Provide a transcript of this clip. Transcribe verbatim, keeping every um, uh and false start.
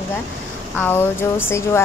ଆଉ ଯେଉଁ ସେ ଯେଉଁ।